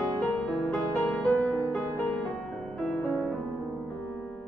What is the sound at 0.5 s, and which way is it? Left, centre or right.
Music, centre.